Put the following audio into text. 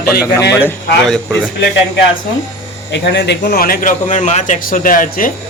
Contact নাম্বারে যোগাযোগ করবে। ডিসপ্লে ট্যাঙ্কে আসুন, এখানে দেখুন অনেক রকমের মাছ একসাথে আছে।